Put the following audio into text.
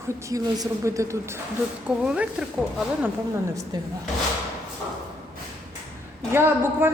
Хотіла зробити тут додаткову електрику, але, напевно, не встигла. Я буквально.